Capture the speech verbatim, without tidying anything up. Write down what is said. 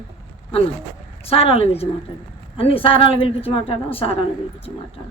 అన్నాను. సారాలను పిలిచి మాట్లాడు, అన్ని సారాలను పిలిపించి మాట్లాడడం, సారాలను పిలిపించి మాట్లాడడం.